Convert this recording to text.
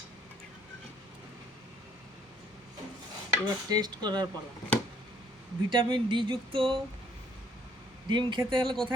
এবার টেস্ট করার পালা। ভিটামিন ডি যুক্ত ডিম খেতে হলে কোথায়?